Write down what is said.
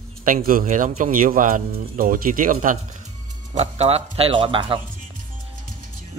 Tăng cường hệ thống chống nhiễu và độ chi tiết âm thanh. Các bác thấy loại bạc không?